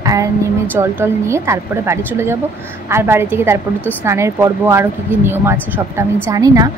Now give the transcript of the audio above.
আর নেমে জল টল নিয়ে তারপরে বাড়ি চলে যাব। আর বাড়ি থেকে তারপরে তো স্নানের পর্ব, আরও কী কী নিয়ম আছে সবটা আমি জানি না।